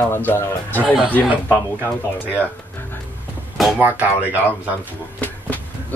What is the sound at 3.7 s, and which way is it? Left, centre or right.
Speech, right.